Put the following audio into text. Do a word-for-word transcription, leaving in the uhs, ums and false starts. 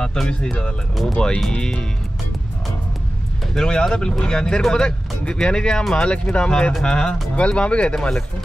हाँ, तभी सही ज्यादा लगा। ओ भाई तेरे को याद है बिल्कुल ज्ञानी? तेरे को पता है ज्ञानी जी हम महालक्ष्मी धाम गए थे। हाँ, हाँ, हाँ। कल वहाँ भी गए थे महालक्ष्मी।